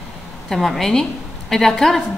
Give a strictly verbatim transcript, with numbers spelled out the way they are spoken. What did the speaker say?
تمام عيني؟ إذا كانت.